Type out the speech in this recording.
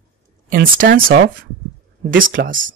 instance of this class.